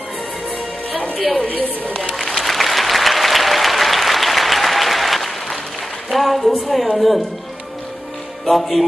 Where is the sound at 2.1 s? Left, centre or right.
Centre.